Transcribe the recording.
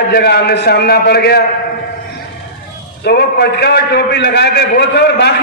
जगह आमने सामना पड़ गया, तो वो पटका और टोपी लगाए थे वो थे और बाकी।